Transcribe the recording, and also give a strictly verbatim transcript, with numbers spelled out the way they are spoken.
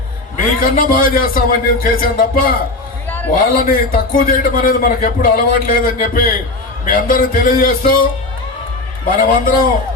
మీకన్నా బాగా చేస్తామని చెప్పి చేశాం తప్ప వాళ్ళని తక్కువ చేయడం అనేది మనకు ఎప్పుడు అలవాటు లేదని చెప్పి మీ అందరికీ తెలియజేస్తూ మనమందరం.